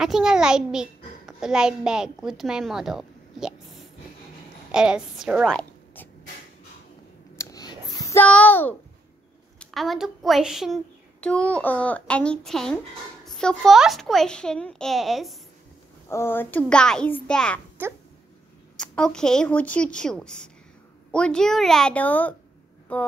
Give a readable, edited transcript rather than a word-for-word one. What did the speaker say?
I think I light bag with my mother. Yes, it is right. So I want to question to anything. So first question is to guys that, okay, would you choose? Would you rather